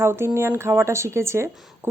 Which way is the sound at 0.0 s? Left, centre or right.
Right.